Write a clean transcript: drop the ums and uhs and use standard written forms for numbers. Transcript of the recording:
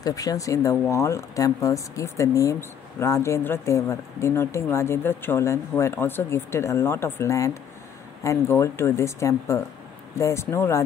Inscriptions in the wall temples give the names Rajendra Thevar, denoting Rajendra Cholan, who had also gifted a lot of land and gold to this temple. There is no